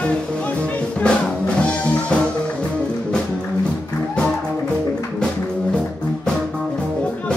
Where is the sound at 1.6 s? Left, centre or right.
Centre.